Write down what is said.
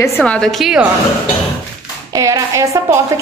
Esse lado aqui, ó, era essa porta.